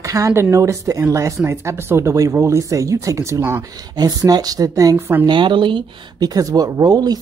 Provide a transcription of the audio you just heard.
Kind of noticed it in last night's episode, the way Rollie said, you taking too long, and snatched the thing from Natalie, because what Rollie